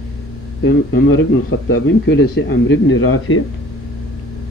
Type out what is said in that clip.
Ömer ibn Hattab'ın kölesi Amr ibn Rafi.